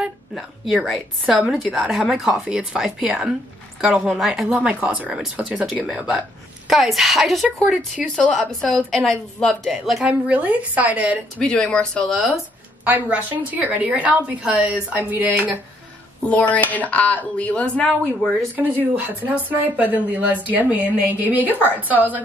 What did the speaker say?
No, you're right. So I'm gonna do that. I have my coffee. It's 5 p.m. Got a whole night. I love my closet room. It just puts me in such a good mood. But guys, I just recorded 2 solo episodes and I loved it. Like, I'm really excited to be doing more solos. I'm rushing to get ready right now because I'm meeting Lauren at Leela's now. We were just gonna do Hudson House tonight, but then Leela's DM'd me and they gave me a gift card. So I was like,